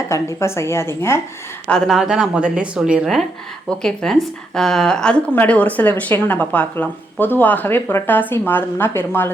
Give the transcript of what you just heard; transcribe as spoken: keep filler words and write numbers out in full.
கண்டிப்பாக செய்யாதீங்க. அதனால தான் நான் முதல்ல சொல்லிடுறேன். ஓகே ஃப்ரெண்ட்ஸ், அதுக்கு முன்னாடி ஒரு சில விஷயங்கள் நம்ம பார்க்கலாம். பொதுவாகவே புரட்டாசி மாதம்னா பெருமாள்.